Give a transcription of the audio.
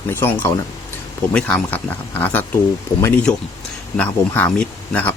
ในช่องเขานะ ผมไม่ทำครับนะครับ หาศัตรูผมไม่นิยมนะครับ ผมหามิตรนะครับ